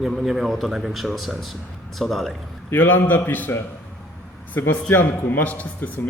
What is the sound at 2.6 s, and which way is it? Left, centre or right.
Speech, left.